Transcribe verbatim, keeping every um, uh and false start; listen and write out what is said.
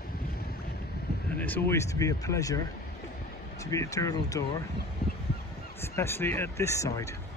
And it's always to be a pleasure to be at Durdle Door, especially at this side.